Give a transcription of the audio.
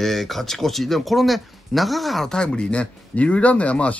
勝ち越し。でもこのね、中川のタイムリーね、二塁ランナー山足。